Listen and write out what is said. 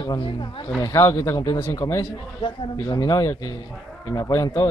Con mi ahijado que está cumpliendo 5 meses y con mi novia que me apoyan todo.